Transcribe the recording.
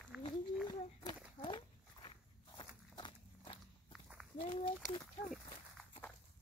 Maybe where's the tongue? Where was his tongue?